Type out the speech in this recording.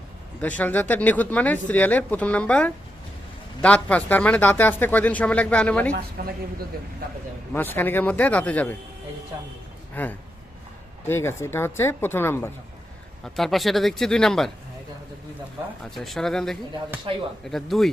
দেশাল জাতের নিখুঁত মানে সিরিয়ালের প্রথম নাম্বার, দাঁত ফাঁস, তার মানে দাঁতে আসতে কয়দিন সময় লাগবে আনুমানিক? মাসখানেকের ভিতর দাঁতে যাবে। মাসখানেকের মধ্যে দাঁতে যাবে। এই যে চামড়া। হ্যাঁ, ঠিক আছে, এটা হচ্ছে প্রথম নাম্বার। আর তার পাশে এটা দেখছি দুই নাম্বার। হ্যাঁ, এটা হচ্ছে দুই নাম্বার। আচ্ছা, সরা দেন দেখি। এটা হচ্ছে সাইওয়াল। এটা দুই।